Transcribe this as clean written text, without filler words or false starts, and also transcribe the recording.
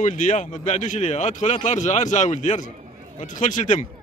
ولدي، ما تبعدوش ليا، ادخل اطلع، ارجع ارجع ولدي ارجع، ما تدخلش لتم.